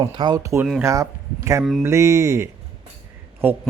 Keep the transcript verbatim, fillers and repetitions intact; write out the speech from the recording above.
เท่าทุนครับแคมรี่ หก